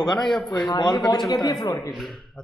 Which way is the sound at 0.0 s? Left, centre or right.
Centre.